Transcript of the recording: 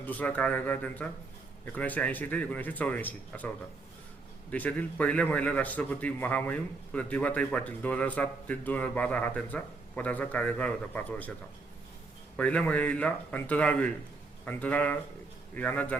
दुसरा कार्यकाळ त्यांचा 1980 ते 1984 असा होता. देशातील पहिल्या महिला राष्ट्रपती महामहिम प्रतिभाताई पाटील, 2007 ते 2012 हा त्यांचा पदाचा कार्यकाळ होता, 5 वर्षाचा. पहिल्या महिला अंतराळवीर, अंतराळ यानात.